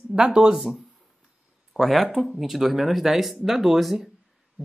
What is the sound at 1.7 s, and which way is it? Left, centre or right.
Speech, centre.